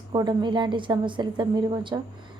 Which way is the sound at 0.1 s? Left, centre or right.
Centre.